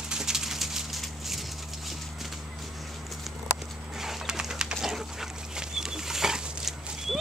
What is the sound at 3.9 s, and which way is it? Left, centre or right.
Bird, centre.